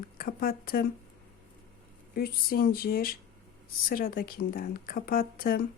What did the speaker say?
Kapattım. 3 zincir, sıradakinden kapattım.